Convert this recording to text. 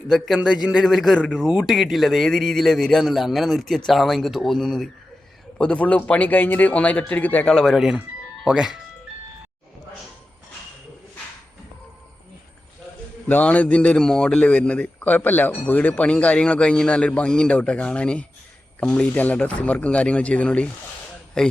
ഇതൊക്കെ എന്താ വെച്ചിട്ടുണ്ടെങ്കിൽ ഇവർക്ക് റൂട്ട് കിട്ടിയില്ല, അത് ഏത് രീതിയിലാണ് വരിക എന്നുള്ളത്. അങ്ങനെ നിർത്തി വെച്ചാണ് എനിക്ക് തോന്നുന്നത്. അപ്പോൾ ഇത് ഫുള്ള് പണി കഴിഞ്ഞിട്ട് ഒന്നായിട്ട് ഒറ്റയടിക്ക് തേക്കാനുള്ള പരിപാടിയാണ്. ഓക്കെ, ഇതാണ് ഇതിന്റെ ഒരു മോഡൽ വരുന്നത്. കുഴപ്പമില്ല, വീട് പണിയും കാര്യങ്ങളൊക്കെ കഴിഞ്ഞിട്ട് നല്ലൊരു ഭംഗി ഉണ്ടാവും കേട്ടോ കാണാൻ. കംപ്ലീറ്റ് നല്ല ഡ്രസ്സിങ് വർക്കും കാര്യങ്ങളും ചെയ്തതിനോട്. ഏയ്.